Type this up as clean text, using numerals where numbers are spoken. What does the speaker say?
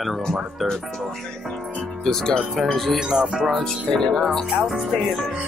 Room on the third floor. Just got finished eating our brunch, headed out. Outstanding.